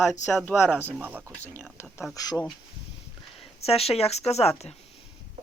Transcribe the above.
А ця два рази мала козенята. Так що це ще як сказати.